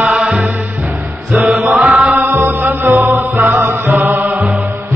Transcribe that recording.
Giờ máu thắm đô sao.